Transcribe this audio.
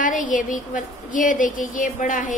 ये भी इक्वल, ये देखिए ये बड़ा है।